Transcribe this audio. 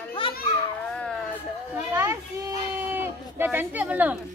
Makasih. Udah cantik belum?